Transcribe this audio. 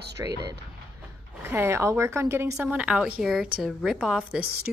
Frustrated. Okay, I'll work on getting someone out here to rip off this stupid.